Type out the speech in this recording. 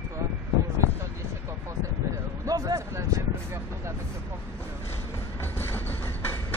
Toi. Donc juste on dit chèque en français, mais on n'est pas sur la même longueur d'onde avec le prof.